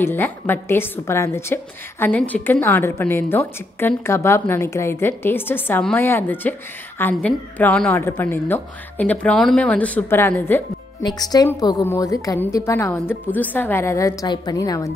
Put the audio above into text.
இல்லை, but taste சூப்பராக இருந்துச்சு. And then chicken order பண்ணியிருந்தோம். சிக்கன் கபாப் நினைக்கிறேன் இது. டேஸ்ட்டு செம்மையாக இருந்துச்சு. And then PRAN order பண்ணியிருந்தோம். இந்த ப்ரானுமே வந்து சூப்பராக இருந்தது. நெக்ஸ்ட் டைம் போகும்போது கண்டிப்பாக நான் வந்து புதுசாக வேறு ஏதாவது ட்ரை பண்ணி நான் வந்து.